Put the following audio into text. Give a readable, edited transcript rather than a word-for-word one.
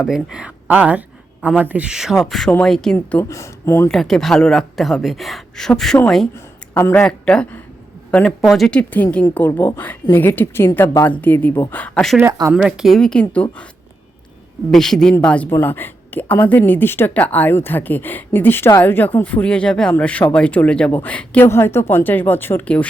পাবেন। আর আমাদের সব সময় কিন্তু মনটাকে ভালো রাখতে হবে। সব সময় আমরা একটা মানে পজিটিভ থিঙ্কিং করব, নেগেটিভ চিন্তা বাদ দিয়ে দিব। আসলে আমরা কেউই কিন্তু বেশি দিন বাঁচব না, আমাদের নির্দিষ্ট একটা আয়ু থাকে। নির্দিষ্ট আয়ু যখন ফুরিয়ে যাবে আমরা সবাই চলে যাব। কেউ হয়তো 50 বছর, কেউ।